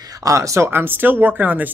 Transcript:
So I'm still working on this.